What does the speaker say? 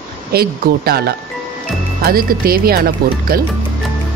Egg கோட்டாலா. அதுக்கு தேவையான பொருட்கள்.